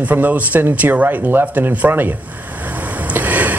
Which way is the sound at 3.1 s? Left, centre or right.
Right.